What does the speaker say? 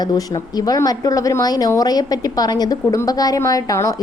ദൂഷണം. ഇവൾ മറ്റുള്ളവരുമായി നോറയെപ്പറ്റി പറഞ്ഞത് കുടുംബകാര്യമായിട്ടാണോ?